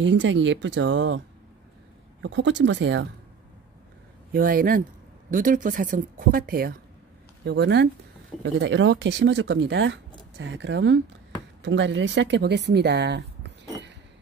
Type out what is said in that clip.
굉장히 예쁘죠. 요 코끝 좀 보세요. 요 아이는 루돌프 사슴 코 같아요. 요거는 여기다 이렇게 심어줄 겁니다. 자, 그럼 분갈이를 시작해 보겠습니다.